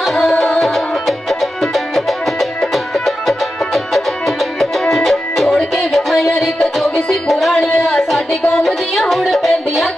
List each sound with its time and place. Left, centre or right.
0.0 s music: centre
7.2 s music: centre
7.5 s a sound: centre
9.1 s music: centre